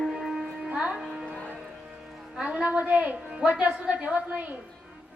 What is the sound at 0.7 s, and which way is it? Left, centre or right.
Music, right.